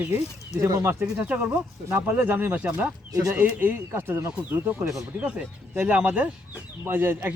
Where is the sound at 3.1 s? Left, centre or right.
Right.